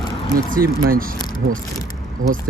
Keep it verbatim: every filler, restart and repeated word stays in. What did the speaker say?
Ну, ці менш гострі. Гострі.